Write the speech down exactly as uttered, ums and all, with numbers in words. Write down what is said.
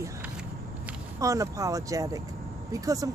Unapologetic, because I'm